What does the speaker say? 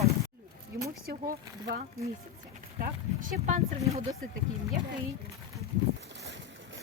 Йому всього 2 місяці. Так? Ще панцир в нього досить такий м'який.